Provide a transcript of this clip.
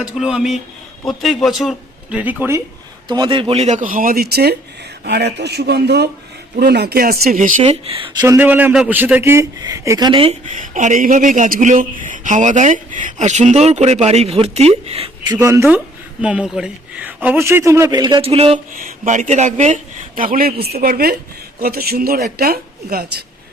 গাছগুলো আমি প্রত্যেক বছর রেডি করি। তোমাদের বলি, দেখো হাওয়া দিচ্ছে আর এত সুগন্ধ পুরো নাকে আসছে ভেসে। সন্ধেবেলায় আমরা বসে থাকি এখানে, আর এইভাবে গাছগুলো হাওয়া দেয় আর সুন্দর করে বাড়ি ভর্তি সুগন্ধ মম করে। অবশ্যই তোমরা বেল গাছগুলো বাড়িতে রাখবে, তাহলে বুঝতে পারবে কত সুন্দর একটা গাছ।